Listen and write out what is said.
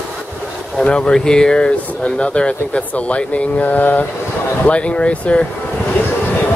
And over here is another, I think that's the Lightning Racer.